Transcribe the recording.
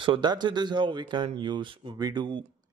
So that's it. This is how we can use Vidu.